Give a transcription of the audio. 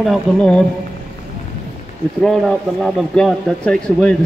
Out the Lord. We've thrown out the Lamb of God that takes away the